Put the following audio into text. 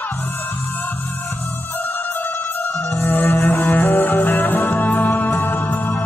(no speech)